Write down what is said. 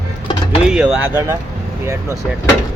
જોઈએ હવે આગળના પેડનો સેટ.